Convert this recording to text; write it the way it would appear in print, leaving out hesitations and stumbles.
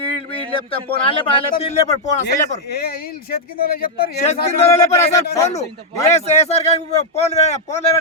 వీళ్ళు లేపితే ఫోన్ వాళ్ళు లేపరు, వాళ్ళు లేపితే వీళ్ళు లేపరు, ఫోన్ అసలు లేపరు. చేతి కింద వాళ్ళు చెప్తారు. చేతి కింద వాళ్ళు లేపరు అసలు ఫోన్లు. ఏ సార్ కానీ ఫోన్.